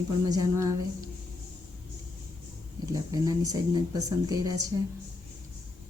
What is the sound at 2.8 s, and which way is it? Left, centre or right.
Speech, centre.